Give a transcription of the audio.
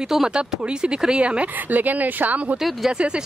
तो मतलब थोड़ी सी दिख रही है हमें, लेकिन शाम होते जैसे जैसे।